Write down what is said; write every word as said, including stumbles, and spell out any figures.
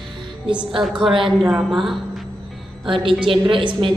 This a Korean drama. Uh, the genre is.